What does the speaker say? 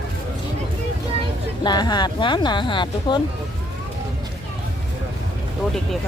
หนาหาดงามหนาหาดทุกคน ดูเด็กๆ